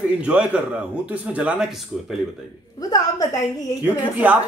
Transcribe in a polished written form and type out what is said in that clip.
Enjoy कर रहा हूँ, तो इसमें जलाना किसको है पहले बताइए। वो तो आप बताएंगे, यही क्यों? क्योंकि आप।